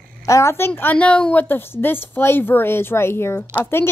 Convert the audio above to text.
And I think I know what this flavor is right here. I think